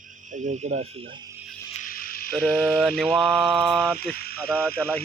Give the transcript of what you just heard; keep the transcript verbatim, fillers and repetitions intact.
सगळीकडे असंच आहे. तर अं, निवांत आता त्याला.